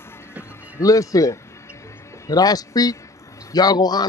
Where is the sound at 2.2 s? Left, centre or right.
Left.